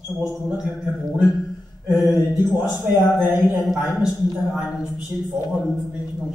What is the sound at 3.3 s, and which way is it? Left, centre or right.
Speech, centre.